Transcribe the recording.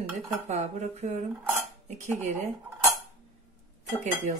Şimdi kapağı bırakıyorum. İki geri tık ediyor.